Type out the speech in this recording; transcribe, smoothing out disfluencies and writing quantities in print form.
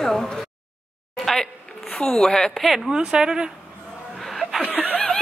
Ej, puha, pæn hud, sagde du det?